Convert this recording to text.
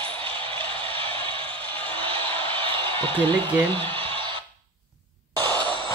Ok, let's game.